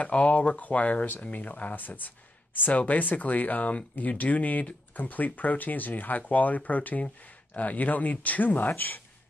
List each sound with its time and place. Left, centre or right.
0.0 s speech: left